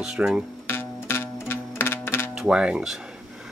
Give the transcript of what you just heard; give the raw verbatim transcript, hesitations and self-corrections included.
String twangs.